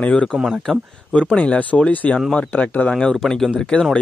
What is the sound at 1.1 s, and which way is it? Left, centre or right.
Speech, left.